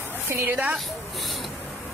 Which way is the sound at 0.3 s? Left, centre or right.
Right.